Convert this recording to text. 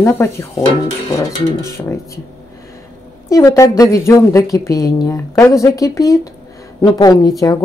На потихонечку размешивайте. И вот так доведем до кипения. Как закипит, но помните, огонь.